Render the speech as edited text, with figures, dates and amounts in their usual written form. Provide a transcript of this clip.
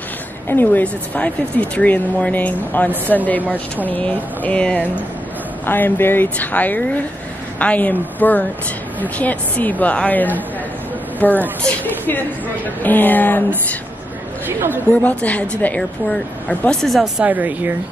Anyways, it's 5:53 in the morning on Sunday, March 28th, and I am very tired. I am burnt. You can't see, but I am burnt. And we're about to head to the airport. Our bus is outside right here.